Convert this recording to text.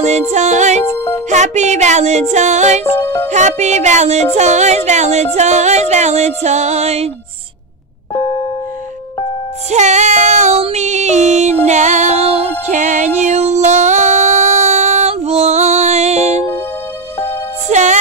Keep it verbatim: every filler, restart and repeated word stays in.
Valentine's, Happy Valentine's, Happy Valentine's, Valentine's, Valentine's. Tell me now, can you love one? Tell